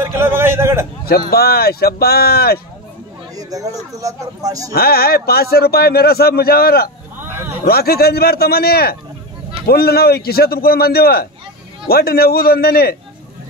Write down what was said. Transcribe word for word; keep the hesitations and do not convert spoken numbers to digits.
Kilo बघा ही दगड. ಶಬ್ಬಾಷ್ ಶಬ್ಬಾಷ್. Hi hi, ಪಾಚಶೆ ರೂಪಾಯಿ ಮೇರಾ ಸಾಬ್ ಮುಜಾವರ. ರೊಕ್ಕ ಕಂಜ್ ತಮ್ಮನೆ, ಫುಲ್ ನಾವು ಕಿಸೆ ತುಂಬ್ಕೊಂಡ್ ಬಂದಿವ. ಒಟ್ಟು ನೆವ್ವುದು ಒಂದೇನಿ.